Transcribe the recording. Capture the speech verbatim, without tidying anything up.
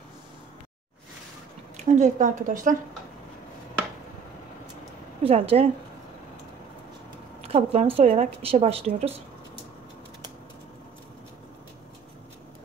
Öncelikle arkadaşlar güzelce kabuklarını soyarak işe başlıyoruz.